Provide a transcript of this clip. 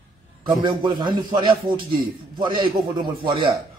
Gambiyankoolu, hani fuwaariyaa faŋo ti jee, fuwaariyaa i ka wo fo doroŋ fuwaariyaa.